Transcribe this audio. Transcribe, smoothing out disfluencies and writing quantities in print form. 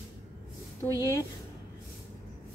तो ये।